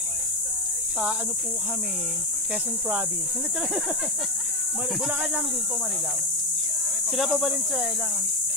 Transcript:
Sa ano po kami, Quezon Province. Hindi talaga. Bulacan lang din po, Marilao. Sila po Valenzuela.